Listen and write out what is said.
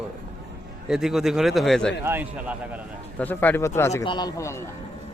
এদিক ওদিক হলে তো হয়ে যায়। হ্যাঁ, ইনশাল্লাহ আশা করা যায়। দর্শক, পাটিপত্র আছে কিন্তু। পালাল ফালাল না।